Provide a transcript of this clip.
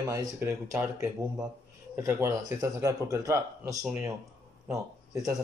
Ahí si querés escuchar, que es Boom Bap. Y recuerda, si estás acá es porque el rap no es un niño. No, si estás